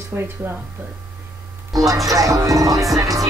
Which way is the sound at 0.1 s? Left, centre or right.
Right.